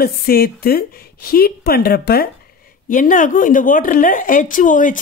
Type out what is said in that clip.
சேர்த்து ஹீட் பண்ணுறப்ப என்ன ஆகும்? இந்த வாட்டரில் HOH.